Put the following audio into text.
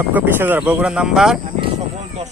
20,000, Bogura number. আমি সকল।